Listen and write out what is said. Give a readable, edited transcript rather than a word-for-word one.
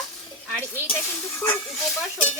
আর এইটা কিন্তু খুব উপকার শরীরের।